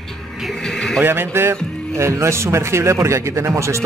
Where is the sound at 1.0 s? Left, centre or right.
Right.